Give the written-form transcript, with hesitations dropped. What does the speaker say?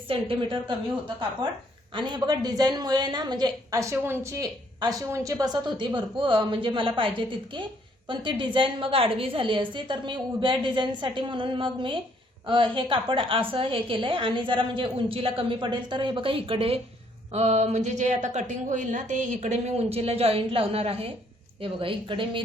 Centimetre कमी होतं कापड. आणि हे बघा, डिझाईनमुळे ना म्हणजे अशी उंची बसत होती भरपूर, म्हणजे मला पाहिजे तितकी, पण ती डिझाईन मग आडवी झाली असती. तर मी उभ्या डिझाईनसाठी म्हणून मग मी हे कापड असं हे केलंय. आणि जरा म्हणजे उंचीला कमी पडेल तर हे बघा इकडे म्हणजे जे आता कटिंग होईल ना ते इकडे मी उंचीला जॉईंट लावणार आहे. हे बघा इकडे मी.